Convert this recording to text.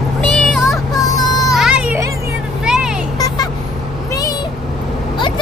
Me! Oh. Ah, you hit me in the face! Me!